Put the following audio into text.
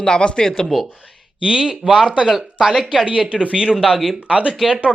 അവസ്ഥയെത്തുമ്പോൾ ഈ വാർത്തകൾ തലയ്ക്കടിയേറ്റൊരു ഫീൽ ഉണ്ടാകുകയും അത് കേട്ട.